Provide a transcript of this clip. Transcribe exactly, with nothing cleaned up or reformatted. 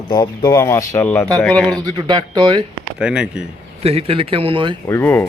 ধবধবা মাশাআল্লাহ। তারপর আবার যদি একটু ডাকটা হয়। তাই নাকি? দেখি তাহলে কেমন হয়। হইব।